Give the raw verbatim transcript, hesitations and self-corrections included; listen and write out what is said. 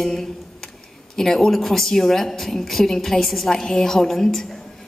In, you know, all across Europe, including places like here, Holland.